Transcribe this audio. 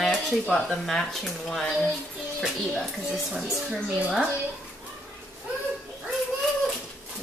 I actually bought the matching one for Eva because this one's for Mila.